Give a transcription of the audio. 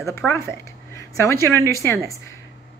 The prophet. So I want you to understand this.